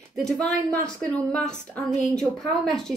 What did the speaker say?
The Divine Masculine Unmasked and the Angel Power Messages.